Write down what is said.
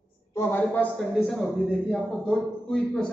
तो हमारे पास कंडीशन होती है, देखिए आपको दो टू इक्वेशन।